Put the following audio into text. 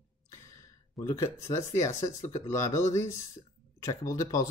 We'll look at, so that's the assets, look at the liabilities, chequable deposit.